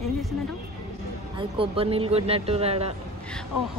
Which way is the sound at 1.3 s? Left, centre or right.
Centre.